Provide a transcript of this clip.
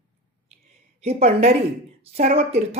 ही पंढरी सर्व तीर्थ.